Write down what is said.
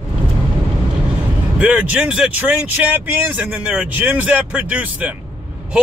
There are gyms that train champions, and then there are gyms that produce them.